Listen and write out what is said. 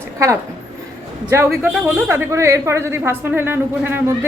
খারাপ না। যা অভিজ্ঞতা হলো তাতে করে এরপরে যদি ভাসমল হেনা নুপুর হেনার মধ্যে।